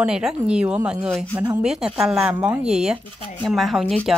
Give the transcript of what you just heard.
Này rất nhiều á mọi người, mình không biết người ta làm món gì á, nhưng mà hầu như chợ.